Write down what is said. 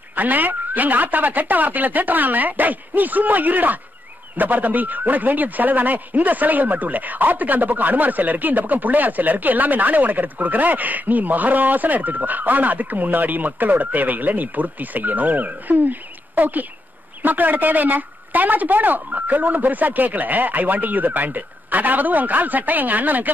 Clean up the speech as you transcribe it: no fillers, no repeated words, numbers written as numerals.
அண்ணே, எங்க ஆத்தாவை கெட்ட வார்த்தையில திட்டுறான். டேய், நீ சும்மா இருடா. இந்த பாரு தம்பி, உனக்கு வேண்டியது சிலை தானே? இந்த சிலைகள் மட்டும் இல்ல, ஆத்துக்கு அந்த பக்கம் அனுமார் சிலை இருக்கு, இந்த பக்கம் பிள்ளையார் சிலை இருக்கு, எல்லாமே நானே உனக்கு எடுத்து கொடுக்கறேன். நீ மகராசனா எடுத்துட்டு போ. ஆனா அதுக்கு முன்னாடி மக்களோட தேவைகளை நீ பூர்த்தி செய்யணும். ஓகே, மக்களோட தேவை என்ன? டைம் ஆச்சு, போகணும். மக்கள் ஒண்ணும் பெருசா கேட்கல. I want you the pant. அதாவது உன் கால் சட்டை எங்க அண்ணனுக்கு.